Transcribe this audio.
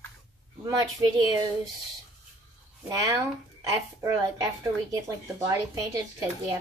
much videos now, after we get like the body painted, because we have